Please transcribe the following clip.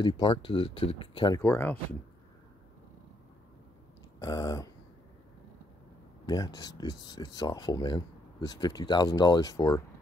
City Park to the county courthouse, and yeah, just it's awful, man. This $50,000 for.